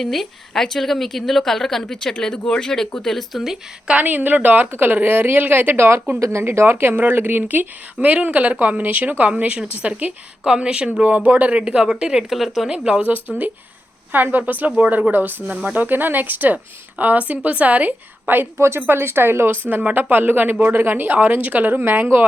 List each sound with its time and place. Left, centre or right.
0.0 s a woman's voice: centre
3.8 s a woman's voice: right
11.6 s a woman's voice: centre
12.7 s a woman's voice: centre; by 19.5 s right
19.6 s speech: right